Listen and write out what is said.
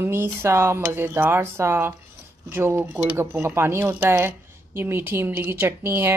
सा मज़ेदार सा जो गोलगप्पों का पानी होता है। ये मीठी इमली की चटनी है।